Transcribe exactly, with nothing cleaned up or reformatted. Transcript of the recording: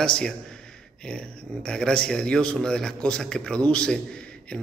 Gracia. Eh, la gracia de Dios, una de las cosas que produce en